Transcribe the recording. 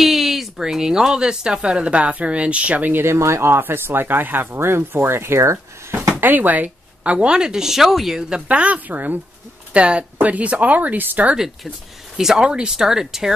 He's bringing all this stuff out of the bathroom and shoving it in my office like I have room for it here. Anyway, I wanted to show you the bathroom that, but he's already started tearing.